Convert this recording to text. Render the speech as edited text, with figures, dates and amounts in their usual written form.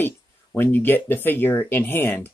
When you get the figure in hand.